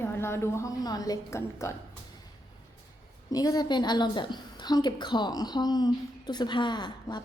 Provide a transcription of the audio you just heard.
ดี๋ยวเราดูห้องนอนเล็กก่อนก่อน นี่ก็จะเป็นอารมณ์แบบห้องเก็บของห้องตู้เสื้อผ้าว่า